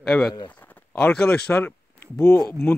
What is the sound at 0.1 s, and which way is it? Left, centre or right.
Speech, left.